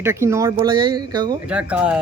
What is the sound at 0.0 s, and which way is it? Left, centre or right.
Speech, centre.